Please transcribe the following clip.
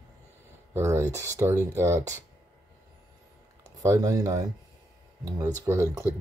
All right, starting at $5.99. Let's go ahead and click